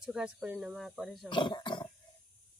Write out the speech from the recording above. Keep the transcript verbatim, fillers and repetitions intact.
কিছু কাজ করি না, মা করে সব।